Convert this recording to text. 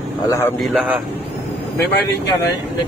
Alhamdulillah lah. Memang ringan.